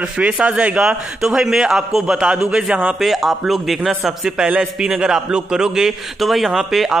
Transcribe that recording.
Interface आ जाएगा। तो भाई मैं आपको बता दूंगा यहाँ पे आप लोग देखना, सबसे पहला स्पिन अगर आप लोग करोगे तो भाई यहाँ पे।